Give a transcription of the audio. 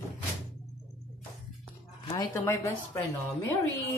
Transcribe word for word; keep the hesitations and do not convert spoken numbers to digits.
Hi to my best friend, oh, Mary.